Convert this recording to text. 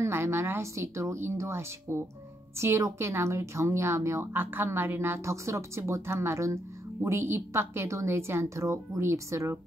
말만을 할 수 있도록 인도하시고 지혜롭게 남을 격려하며 악한 말이나 덕스럽지 못한 말은 우리 입 밖에도 내지 않도록 우리 입술을